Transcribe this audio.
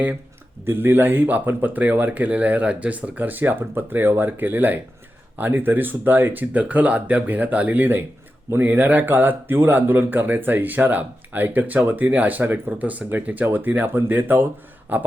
दिल्लीलाही आपण पत्रव्यवहार केलेला आहे, राज्य सरकारशी आपण पत्रव्यवहार केलेला आहे आणि तरीसुद्धा याची दखल अद्याप घेण्यात आलेली नाही. म्हणून येणाऱ्या काळात तीव्र आंदोलन करण्याचा इशारा आयटकच्या वतीने, आशा गटप्रवर्तक संघटनेच्या वतीने आपण देत आहोत. आपण.